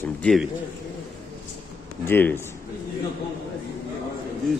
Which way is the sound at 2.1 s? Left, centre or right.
Centre.